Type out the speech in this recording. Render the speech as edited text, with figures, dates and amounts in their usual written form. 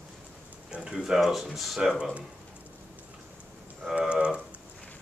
In 2007.